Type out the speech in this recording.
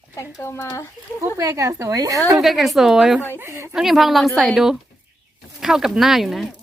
แต่งตัวมา คุกเกกับสวย คุณแกกับโซย น้องกิ่งพองลองใส่ดู เข้ากับหน้าอยู่นะ